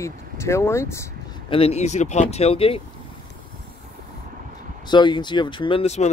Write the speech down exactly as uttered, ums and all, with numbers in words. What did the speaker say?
Tail lights and an easy to pop tailgate. So you can see you have a tremendous amount